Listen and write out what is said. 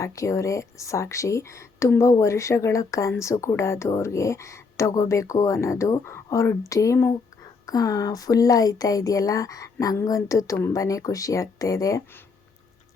ರಾಖಿಯವರೇ ಸಾಕ್ಷಿ. ತುಂಬ ವರ್ಷಗಳ ಕನಸು ಕೂಡ ಅದು ಅವ್ರಿಗೆ ತಗೋಬೇಕು ಅನ್ನೋದು. ಅವ್ರ ಡ್ರೀಮು ಫುಲ್ ಆಯ್ತಾ ಇದೆಯಲ್ಲ, ನನಗಂತೂ ತುಂಬಾ ಖುಷಿ ಆಗ್ತಾಯಿದೆ.